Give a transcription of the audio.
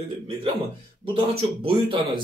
Edebilir ama bu daha çok boyut analizi.